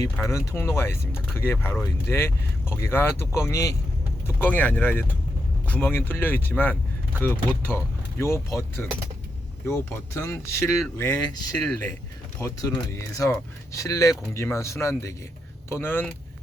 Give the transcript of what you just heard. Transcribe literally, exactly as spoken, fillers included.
주입하는 통로가 있습니다. 그게 바로 이제 거기가 뚜껑이 뚜껑이 아니라 이제 구멍이 뚫려 있지만 그 모터 요 버튼 요 버튼 실외 실내 버튼을 의해서 실내 공기만 순환되게 또는.